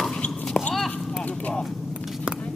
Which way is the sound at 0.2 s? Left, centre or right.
Left.